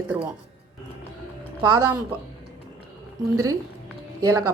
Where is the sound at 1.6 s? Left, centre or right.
Centre.